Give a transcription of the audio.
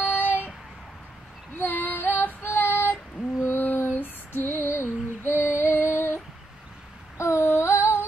That our flag was still there. Oh.